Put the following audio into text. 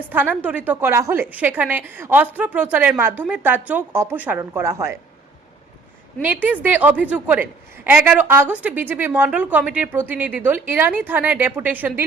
স্থানান্তরিত করা হলে সেখানে অস্ত্রোপচারের মাধ্যমে তার চোখ অপসারণ করা হয়। নীতিশ দে অভিযোগ করেন, 11 আগস্ট বিজেপি মণ্ডল কমিটির প্রতিনিধি দল ইরানি থানায় ডেপুটেশন।